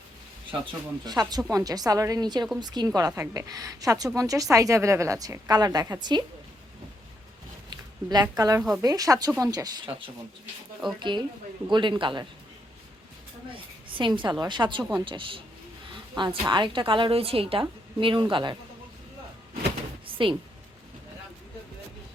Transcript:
750। 750। সালোয়ারের নিচে এরকম স্কিন করা থাকবে। 750, সাইজ অ্যাভেলেবেল আছে। কালার দেখাচ্ছি, ব্ল্যাক কালার হবে, 750। 750। ওকে, golden colour, same salwar, 750। আচ্ছা, আরেকটা কালার রয়েছে, এইটা maroon colour, same.